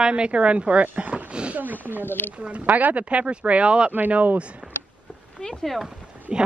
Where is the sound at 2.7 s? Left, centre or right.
Right.